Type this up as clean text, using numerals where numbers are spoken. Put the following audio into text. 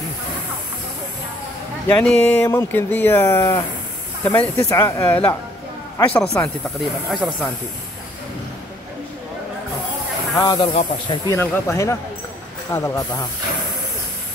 يعني ممكن ذي 8 9 لا 10 سنتي تقريبا، 10 سنتي. هذا الغطاء، شايفين الغطاء هنا؟ هذا الغطاء ها.